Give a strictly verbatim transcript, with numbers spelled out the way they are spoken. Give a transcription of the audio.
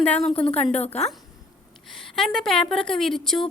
എന്താ നമുക്കൊന്ന് കണ്ടു നോക്കാം. അങ്ങനത്തെ പേപ്പറൊക്കെ വിരിച്ചു.